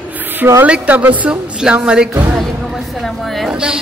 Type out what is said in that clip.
Frolic Tabassum, Assalamu alaikum.